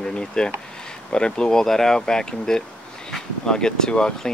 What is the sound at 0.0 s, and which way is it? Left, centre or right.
Speech, centre.